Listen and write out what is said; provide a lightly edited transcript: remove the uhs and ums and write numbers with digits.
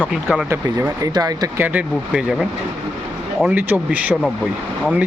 Chocolate কালারটা পেয়ে যাবেন। এটা একটা ক্যাটের বুট পেয়ে যাবেন অনলি 2490, অনলি।